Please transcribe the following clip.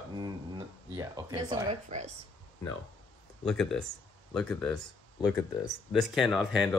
Yeah, okay, bye. Doesn't work for us. No. Look at this. Look at this. Look at this. This cannot handle.